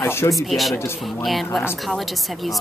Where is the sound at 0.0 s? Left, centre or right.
Left.